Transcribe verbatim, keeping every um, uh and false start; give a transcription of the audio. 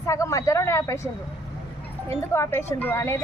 సగం మధ్యలోనే ఆపేసిండ్రు. ఎందుకు ఆపేసిండ్రు అనేది.